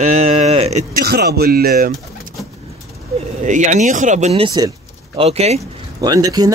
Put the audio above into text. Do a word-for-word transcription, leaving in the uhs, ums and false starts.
أه تخرب، يعني يخرب النسل. okay، وعندك هنا.